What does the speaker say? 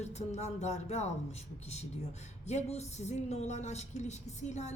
Sırtından darbe almış bu kişi diyor. Ya bu sizinle olan aşk ilişkisiyle